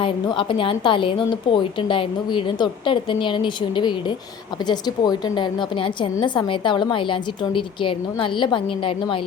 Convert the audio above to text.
അപ്പോൾ ഞാൻ തലേന്നൊന്ന് പോയിട്ടുണ്ടായിരുന്നു. വീടിന് തൊട്ടടുത്ത് തന്നെയാണ് നിഷുവിന്റെ വീട്. അപ്പോൾ ജസ്റ്റ് പോയിട്ടുണ്ടായിരുന്നു. അപ്പോൾ ഞാൻ ചെന്ന സമയത്ത് അവൾ മൈലാഞ്ചി ഇട്ടുകൊണ്ടിരിക്കുകയായിരുന്നു. നല്ല ഭംഗിയുണ്ടായിരുന്നു.